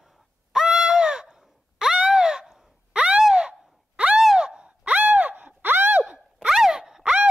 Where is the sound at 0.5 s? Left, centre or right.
Centre.